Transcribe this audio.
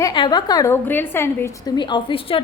हे avocado grill sandwich तुम्ही ऑफिसच्या